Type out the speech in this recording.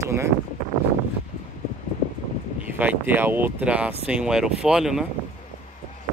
Né? E vai ter a outra sem o aerofólio, né?